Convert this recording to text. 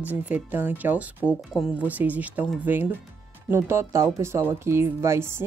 Desinfetante aos poucos, como vocês estão vendo. No total, pessoal, aqui vai